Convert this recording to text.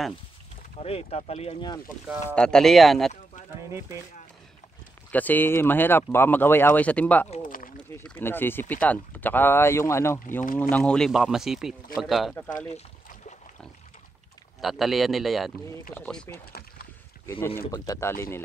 Pare, tatalian yan pagka Tatalian at naninipit. Kasi mahirap, baka mag-away-away sa timba. Oo, nagsisipitan. Nagsisipitan. Tsaka yung ano, yung nanghuli baka masipit. Pagka tatali. Tatalian nila yan. Tapos ganyan yung pagtatali nila.